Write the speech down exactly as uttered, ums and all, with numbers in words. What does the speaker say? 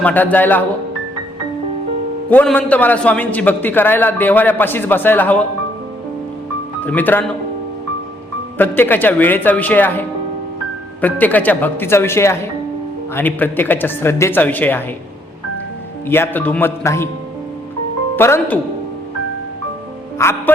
मठात जायला हवं? कोण म्हणतं मला स्वामींची भक्ती करायला देव्हाऱ्यापाशीच बसायला हवं? तर मित्रांनो, प्रत्येकाच्या वेळेचा विषय आहे, प्रत्येकाच्या भक्तीचा विषय आहे आणि प्रत्येकाच्या श्रद्धेचा विषय आहे, यात दुमत नाही. परंतु आपण.